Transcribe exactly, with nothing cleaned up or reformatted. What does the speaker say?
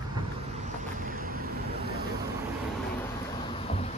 (no speech)